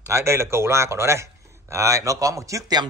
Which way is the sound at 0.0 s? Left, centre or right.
Right.